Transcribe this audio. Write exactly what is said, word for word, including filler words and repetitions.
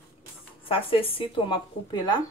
Sa se sitwon m ap koupe la.